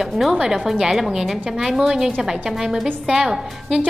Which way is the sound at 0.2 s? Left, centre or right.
Centre.